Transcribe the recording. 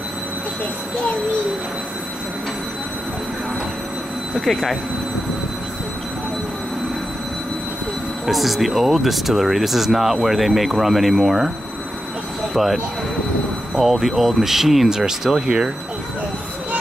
This is scary. Okay, Kai. This is the old distillery. This is not where they make rum anymore, but all the old machines are still here.